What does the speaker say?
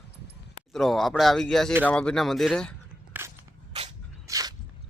મિત્રો, આપણે આવી ગયા છીએ રામાપીરના મંદિરે.